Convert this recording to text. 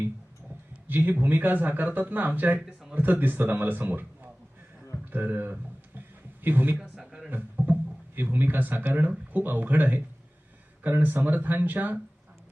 जी ही भूमिका साकारतात ना, आमच्या ते समर्थच दिसतात आम्हाला समोर. तर ही भूमिका साकारणं खूप अवघड आहे, कारण समर्थांच्या.